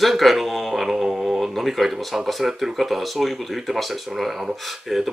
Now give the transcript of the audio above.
前回の飲み会でも参加されてる方はそういうこと言ってましたですよね。